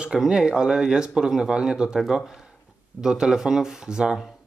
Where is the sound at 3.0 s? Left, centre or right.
Centre.